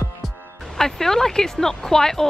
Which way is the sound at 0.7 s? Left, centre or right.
Centre.